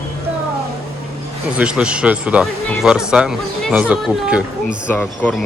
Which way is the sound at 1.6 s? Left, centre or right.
Centre.